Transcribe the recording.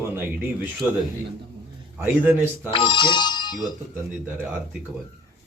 ಇಡೀ ವಿಶ್ವದಲ್ಲಿ 5ನೇ ಸ್ಥಾನಕ್ಕೆ ಇವತ್ತು ತಂದಿದ್ದಾರೆ ಆರ್ಥಿಕವಾಗಿ.